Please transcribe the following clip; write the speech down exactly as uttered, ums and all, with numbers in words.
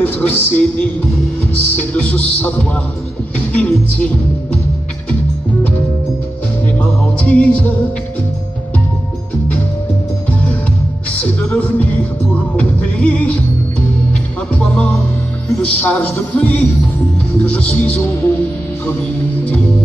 D'être sénile, c'est de se savoir inutile. Et ma hantise, c'est de devenir pour mon pays un poids mort, une charge depuis que je suis au haut, comme il dit.